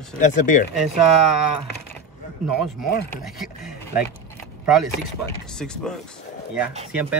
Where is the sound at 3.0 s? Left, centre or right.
Centre.